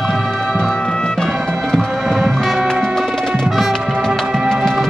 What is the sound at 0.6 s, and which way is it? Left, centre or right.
Music, centre.